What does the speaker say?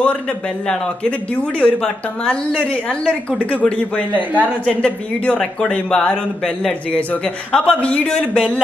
ഡോറിന്റെ ബെല്ലാണ്. ഓക്കെ, ഇത് ഡ്യൂട്ടി ഒരു വട്ടം നല്ലൊരു കുടുക്ക് കുടുങ്ങി പോയില്ലേ. കാരണം വെച്ചാൽ എന്റെ വീഡിയോ റെക്കോർഡ് ചെയ്യുമ്പോൾ ആരോ ഒന്ന് ബെല്ലടിച്ച് ഗൈസ്. ഓക്കെ, അപ്പൊ വീഡിയോയിൽ ബെല്ല്.